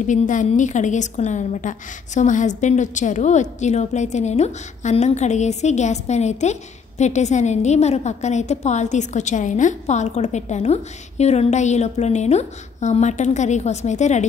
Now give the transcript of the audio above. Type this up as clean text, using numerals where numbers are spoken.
బిందె అన్నీ కడిగేసుకున్నాను అనమాట. సో మా హస్బెండ్ వచ్చారు. ఈ లోపల అయితే నేను అన్నం కడిగేసి గ్యాస్ పైన అయితే పెట్టేశానండి. మరో పక్కన అయితే పాలు తీసుకొచ్చారు ఆయన, పాలు కూడా పెట్టాను. ఇవి రెండు అయ్యే లోపల నేను మటన్ కర్రీ కోసం అయితే రెడీ.